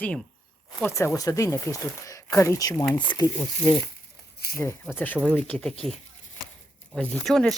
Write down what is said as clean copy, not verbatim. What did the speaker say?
Сім. Оце ось один якийсь тут калічманський. Ось, диви, диви, оце що великі такі. Ось дітьониш.